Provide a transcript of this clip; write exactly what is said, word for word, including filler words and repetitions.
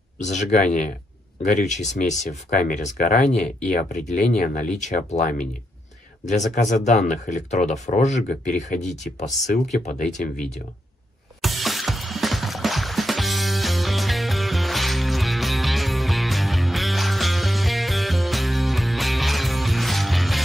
Зажигание горючей смеси в камере сгорания и определение наличия пламени. Для заказа данных электродов розжига переходите по ссылке под этим видео.